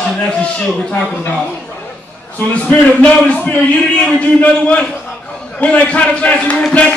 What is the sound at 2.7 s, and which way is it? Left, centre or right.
A man's voice, centre.